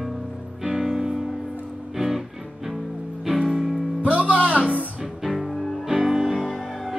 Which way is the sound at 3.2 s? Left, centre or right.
Centre.